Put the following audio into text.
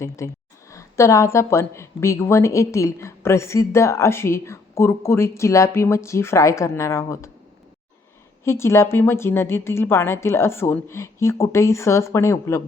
तर आज आपण भिगवण येथील प्रसिद्ध अशी कुरकुरीत चिलापी मच्छी फ्राय करणार आहोत. ही चिलापी मच्छी नदीतील पाण्यातील असून ही कुठेही सहजपणे उपलब्ध.